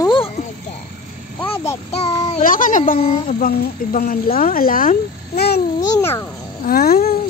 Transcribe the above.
Wala ka na bang ibang alam? Nanino. Ah.